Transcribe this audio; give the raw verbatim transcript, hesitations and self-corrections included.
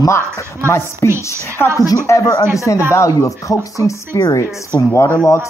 Mock my speech. How could you ever understand the value of coaxing spirits from waterlogged